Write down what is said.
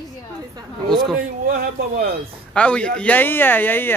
उसको। वो नहीं, वो है बबल्स। हाँ, यही है, यही है।